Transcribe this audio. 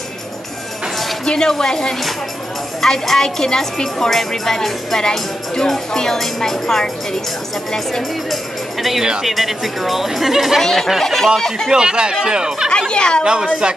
You know what, honey? I cannot speak for everybody, but I do feel in my heart that it's a blessing. I thought you were going to say that it's a girl. Well, she feels that too. Yeah. That was second.